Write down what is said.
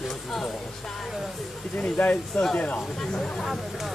一经理在射箭啊。